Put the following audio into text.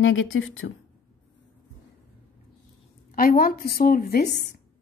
Negative 2. I want to solve this.